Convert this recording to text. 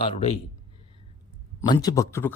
మంచి భక్తుడు.